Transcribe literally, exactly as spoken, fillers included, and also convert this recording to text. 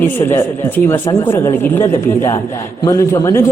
ಎನಿಸದ ಜೀವ ಸಂಕುಲಗಳಿಗಿಲ್ಲದ ಭೇದ, ಮನುಜ ಮನುಜ.